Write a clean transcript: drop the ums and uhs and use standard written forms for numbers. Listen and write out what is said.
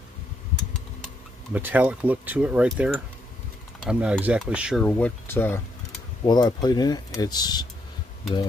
Metallic look to it right there. I'm not exactly sure what I put in it. It's the